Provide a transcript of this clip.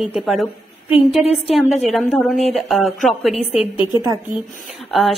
নিতে পারো। পিন্টারেস্টে আমরা যেরম ধরনের ক্রকারি সেট দেখে থাকি,